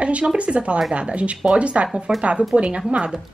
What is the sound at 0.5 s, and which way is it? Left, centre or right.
A woman's voice, right.